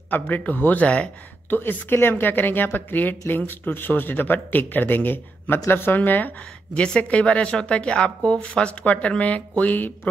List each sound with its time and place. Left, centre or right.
0.1 s speech: left
1.5 s speech: left
6.7 s speech: centre